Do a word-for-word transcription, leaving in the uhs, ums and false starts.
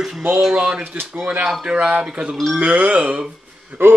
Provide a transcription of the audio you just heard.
This moron is just going after her because of love.